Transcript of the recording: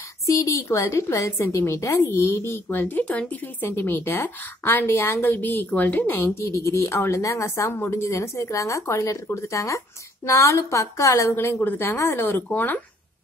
CD equal to 12 centimeter, AD equal to 25 centimeter and angle B equal to 90 degree. அவ்வளோதாங்க, some முடிஞ்சது. என்ன சொல்லிருக்காங்க? Quadrilateral கொடுத்துட்டாங்க, நாலு பக்க அளவுகளையும் கொடுத்துட்டாங்க. அதில் ஒரு கோணம்.